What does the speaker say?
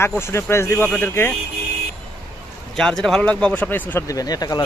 আকর্ষণীয় প্রাইস দিব আপনাদেরকে। যার যেটা ভালো লাগবে অবশ্যই আপনি স্ক্রিনশট দিবেন। এটা কালার।